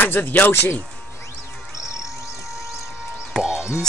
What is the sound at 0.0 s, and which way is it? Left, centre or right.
Speech, left.